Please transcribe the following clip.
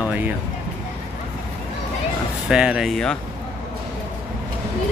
Aí, ó. A fera aí, ó.